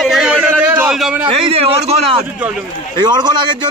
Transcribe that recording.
জল জমে না। এই যে অর্ঘনাগ, এই অর্ঘনাগের জন্য।